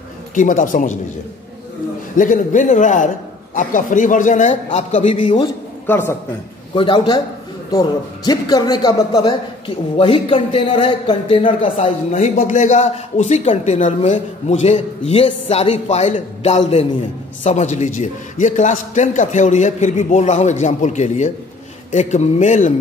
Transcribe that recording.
कीमत आप समझ लीजिए। लेकिन WinRAR आपका फ्री वर्जन है, आप कभी भी यूज कर सकते हैं। कोई डाउट है? तो जिप करने का मतलब है कि वही कंटेनर है, कंटेनर का साइज नहीं बदलेगा, उसी कंटेनर में मुझे ये सारी फाइल डाल देनी है। समझ लीजिए, ये क्लास 10 का थ्योरी है, फिर भी बोल रहा हूं एग्जाम्पल के लिए। एक मेल।